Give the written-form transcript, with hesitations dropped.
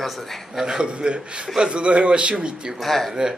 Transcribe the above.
ますね。なるほどね。まあその辺は趣味っていうことでね。